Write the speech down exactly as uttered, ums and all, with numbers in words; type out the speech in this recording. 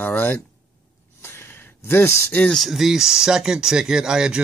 All right. This is the second ticket I had just.